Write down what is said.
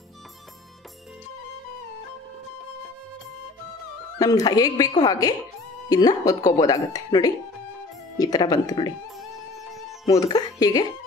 ನಮ್ಗೆ ಹೇಗೆ ಬೇಕೋ ಹಾಗೆ ಇದನ್ನ ಒತ್ಕೋಬೋದಾಗುತ್ತೆ. ನೋಡಿ, ಈ ಥರ ಬಂತು ನೋಡಿ ಮೋದಕ ಹೀಗೆ.